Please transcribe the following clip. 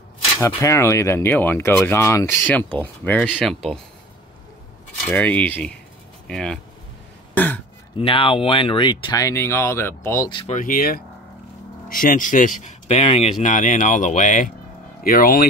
Apparently the new one goes on simple, very simple, very easy. Yeah. Now when retightening all the bolts for here, since this bearing is not in all the way, you're only